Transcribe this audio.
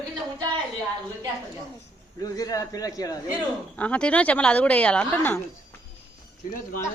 ఆహా, తినొచ్చా మళ్ళీ? అది కూడా వేయాలా అంటున్నా. తినొచ్చు.